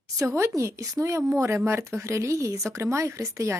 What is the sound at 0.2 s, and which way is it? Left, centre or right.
Speech, right.